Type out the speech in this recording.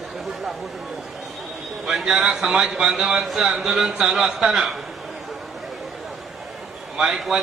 बंजारा समाज बांधवांचं आंदोलन चालू असताना माईकवाले.